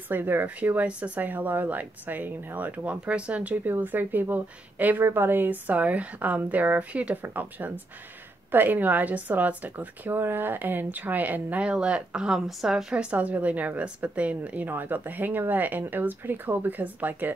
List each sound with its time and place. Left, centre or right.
0.1 s speech: right
3.7 s speech: right; by 12.8 s centre
12.9 s speech: centre